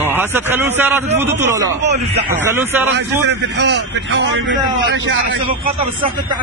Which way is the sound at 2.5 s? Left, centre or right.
Centre.